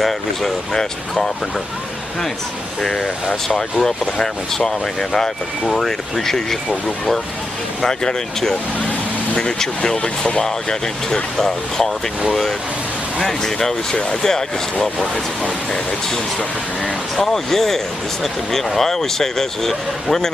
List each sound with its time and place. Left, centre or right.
0.7 s speech: centre
2.8 s speech: centre
10.0 s speech: left
10.4 s speech: centre
13.4 s speech: centre
17.2 s speech: centre